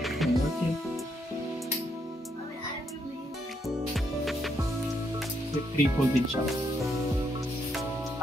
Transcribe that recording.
Okay. Triple din siya.